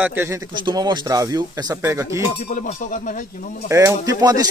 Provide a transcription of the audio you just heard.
Que a gente costuma mostrar, viu? Essa pega aqui é um tipo uma.